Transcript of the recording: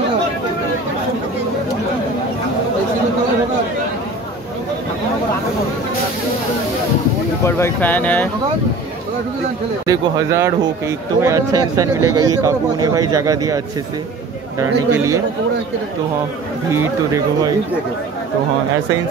ऊपर भाई फैन है, देखो हजार हो के एक तो भाई अच्छा इंसान मिलेगा। ये काकू ने भाई जगह दिया अच्छे से डराने के लिए। तो हाँ भीड़ तो देखो भाई, तो हाँ ऐसा।